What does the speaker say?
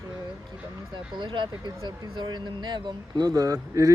Такий там, не знаю, полежати під зоряним небом. Ну да. І.